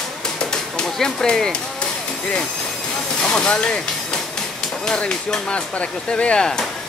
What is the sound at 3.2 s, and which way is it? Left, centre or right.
Speech, centre.